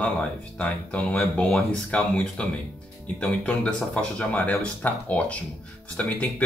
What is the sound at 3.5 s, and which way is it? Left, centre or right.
Speech, centre.